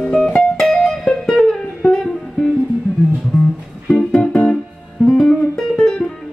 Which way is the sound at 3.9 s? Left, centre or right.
Centre.